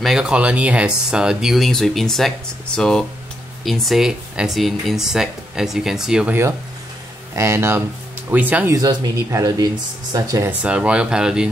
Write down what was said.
Megacolony has dealings with insects, so insect as in insect, as you can see over here. And Weiqiang uses many paladins, such as Royal Paladin.